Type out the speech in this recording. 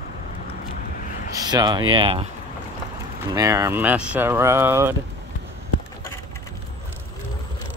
So yeah, Mira Mesa Road.